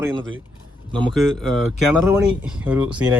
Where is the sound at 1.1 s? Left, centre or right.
Centre.